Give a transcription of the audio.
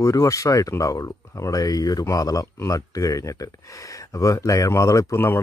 ഒരു വർഷമായിട്ടുണ്ടാവുള്ളൂ നമ്മുടെ ഈ ഒരു മാതളം നട്ട് കഴിഞ്ഞിട്ട്. അപ്പോൾ ലെയർ മാതളം ഇപ്പോഴും നമ്മുടെ